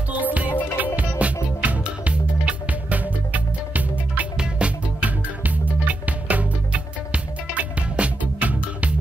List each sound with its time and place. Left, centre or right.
0.1 s music: right